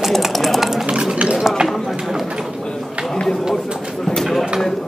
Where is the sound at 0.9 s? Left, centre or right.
Right.